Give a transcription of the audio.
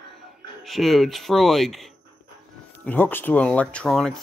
So it's for like, it hooks to an electronic